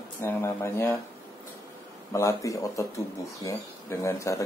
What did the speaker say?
Yang namanya melatih otot tubuh ya dengan cara